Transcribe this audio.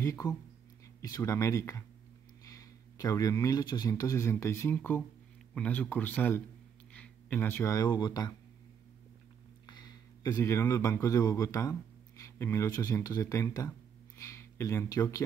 México y Suramérica, que abrió en 1865 una sucursal en la ciudad de Bogotá. Le siguieron los bancos de Bogotá en 1870, el de Antioquia.